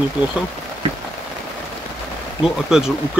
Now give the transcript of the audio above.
Неплохо. Но опять же, у